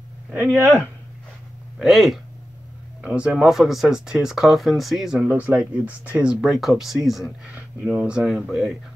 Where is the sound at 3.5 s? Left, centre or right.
Centre.